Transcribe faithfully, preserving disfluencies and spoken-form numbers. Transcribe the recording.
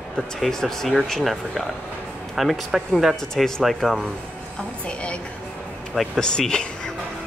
The taste of sea urchin, I forgot. I'm expecting that to taste like, um... I would say egg. Like the sea.